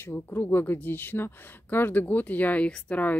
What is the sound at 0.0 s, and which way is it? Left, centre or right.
Speech, left.